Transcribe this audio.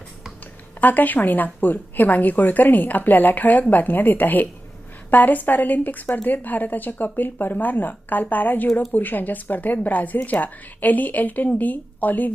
आकाशवाणी नागपूर, हेमांगी कुलकर्णी आपल्याला ठळक बातम्या देत आहे. पॅरिस पॅरालिम्पिक स्पर्धेत भारताच्या कपिल परमारनं काल पॅरा ज्युडो पुरुषांच्या स्पर्धेत ब्राझीलच्या एली एल्टन डी.